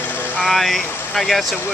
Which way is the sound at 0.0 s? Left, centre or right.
Left.